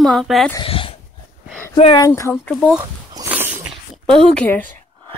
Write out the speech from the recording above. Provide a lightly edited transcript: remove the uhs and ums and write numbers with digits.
Small bed. Very uncomfortable. But who cares?